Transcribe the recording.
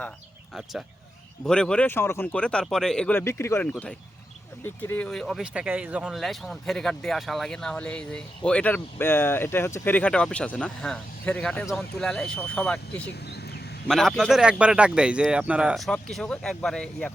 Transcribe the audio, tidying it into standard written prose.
আচ্ছা, ভরে ভরে সংরক্ষণ করে তারপরে এগুলো বিক্রি করেন কোথায়? বিক্রি ওই অফিস থেকে যখন নেয় তখন ফেরিঘাট দিয়ে আসা লাগে, না হলে এই যে। ও, এটা হচ্ছে ফেরিঘাটে অফিস আছে না? হ্যাঁ, ফেরিঘাটে যখন তুলে নেয় সবার কৃষি মানে আপনাদের একবারে ডাক দেয় যে আপনারা সব কৃষক একবারে ইয়া।